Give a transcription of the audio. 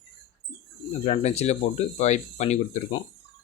2.5 இன்ச்சில் போட்டு பைப் பண்ணி கொடுத்துருக்கோம்.